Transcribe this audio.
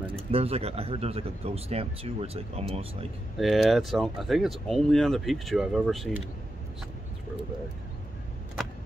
There's like I heard there's like a ghost stamp too, where it's like almost like. Yeah, it's. I think it's only on the Pikachu I've ever seen. It's further back.